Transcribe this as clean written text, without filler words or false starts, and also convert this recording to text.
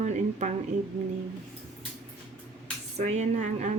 And pang evening. So, ayan na ang